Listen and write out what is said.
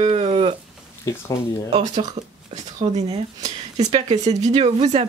Extraordinaire. Extraordinaire. J'espère que cette vidéo vous a